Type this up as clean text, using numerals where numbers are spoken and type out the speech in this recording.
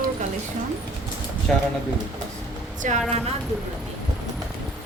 Collection. 4 আনা 2 রতি। 4 আনা 2 রতি।